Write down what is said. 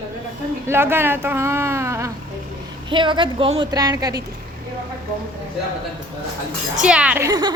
લગન હતો, હા, એ વખત ગોમ ઉત્તરાયણ કરી હતી. ચાર.